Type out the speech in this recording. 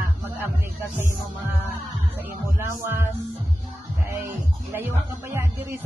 Mag-amlig ka sa imo lawas kay layo ka pa ya diri.